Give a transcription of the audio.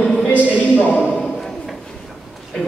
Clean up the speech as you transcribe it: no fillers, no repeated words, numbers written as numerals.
Face any problem.